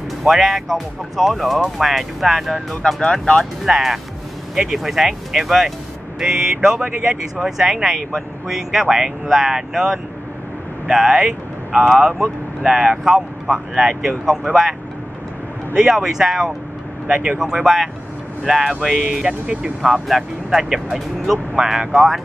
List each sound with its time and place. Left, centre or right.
0.2 s speech: centre
3.0 s speech: centre
3.6 s speech: centre
15.9 s speech: centre
17.1 s speech: right
17.4 s speech: centre
19.2 s speech: right
19.9 s speech: centre